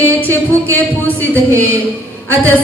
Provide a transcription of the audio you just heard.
ချေဖူးကဲဖူးစီတဟေအတ။